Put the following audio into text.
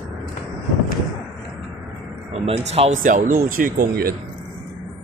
我们抄小路去公园。